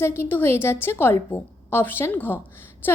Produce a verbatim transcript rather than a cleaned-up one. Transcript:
কিন্তু হয়ে যাচ্ছে কল্প, অপশান ঘ। চলো।